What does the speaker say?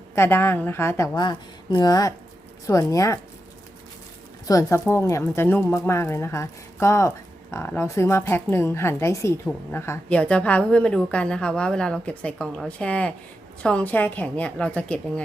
กระด้างนะคะ แต่ว่าเนื้อส่วนเนี้ย ส่วนสะโพกเนี่ยมันจะนุ่มมากๆเลยนะคะ ก็ เราซื้อมาแพ็คหนึ่งหั่นได้ 4 ถุงนะคะ เดี๋ยวจะพาเพื่อนๆมาดูกันนะคะ ว่าเวลาเราเก็บใส่กล่องเราแช่ช่องแช่แข็งเนี่ยเราจะเก็บยังไง